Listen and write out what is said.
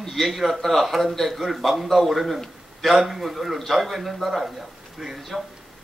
얘기를 갖다가 하는데 그걸 막는다고 그러면 대한민국은 언론 자유가 있는 나라 아니냐. 그렇게 되죠?